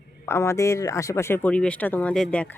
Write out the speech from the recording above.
আমাদের আশেপাশের পরিবেশটা তোমাদের দেখা।